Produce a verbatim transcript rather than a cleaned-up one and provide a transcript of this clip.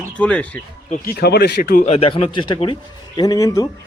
চলে এসেছে। তো কি খাবার এসে একটু আহ, দেখানোর চেষ্টা করি। এখানে কিন্তু।